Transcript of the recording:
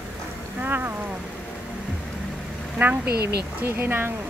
อ้าว นั่งปีมีที่ให้นั่ง